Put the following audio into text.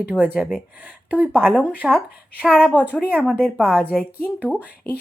হয়ে যাবে। তো ওই পালং শাক সারা বছরই আমাদের পাওয়া যায়, কিন্তু এই।